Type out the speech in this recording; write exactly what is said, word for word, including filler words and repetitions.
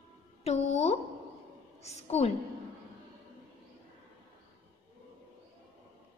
To school.